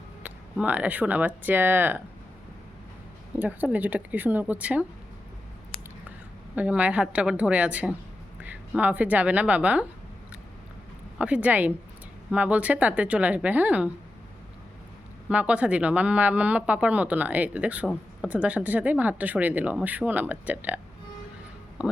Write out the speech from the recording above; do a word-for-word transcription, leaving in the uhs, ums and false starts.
মারা সোনা বাচ্চা, দেখো তো লেজুটা কি সুন্দর করছে। ওই যে মায়ের হাতটা আবার ধরে আছে। মা অফিস যাবে না বাবা? অফিস যাই, মা বলছে তাড়াতাড়ি চলে আসবে। হ্যাঁ, মা কথা দিল, মাম্মা মাম্মা পাপার মতো না। এই তো দেখছো, কথা দেওয়ার সাথে সাথে মা হাতটা সরিয়ে দিল। আমার সোনা বাচ্চাটা।